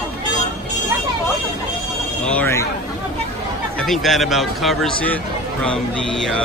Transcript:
All right. I think that about covers it from the